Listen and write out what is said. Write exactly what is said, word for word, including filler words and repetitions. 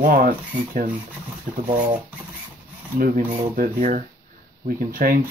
Want, we can, let's get the ball moving a little bit here. We can change.